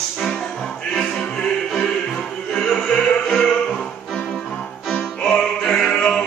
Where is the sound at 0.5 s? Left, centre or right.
Centre.